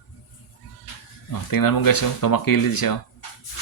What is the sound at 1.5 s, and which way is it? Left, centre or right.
Speech, left.